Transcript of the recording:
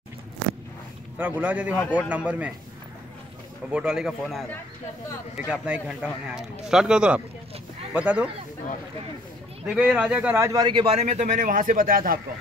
थोड़ा बुला जल्दी वहाँ बोट नंबर में, वो बोट वाले का फ़ोन आया था क्योंकि अपना 1 घंटा होने आया है। स्टार्ट कर दो आप। बता दो। देखो ये राजा का राजबाड़ी के बारे में तो मैंने वहाँ से बताया था आपको।